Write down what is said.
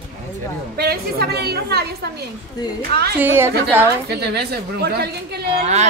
¿En serio? Pero él sí sabe leer los labios también. Sí. Ah, sí, él sí sabe. ¿Qué te ves, pregunta? Porque alguien que lee los